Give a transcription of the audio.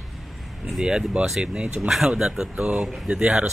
Ini dia di bawah sini, cuma udah tutup. Jadi harus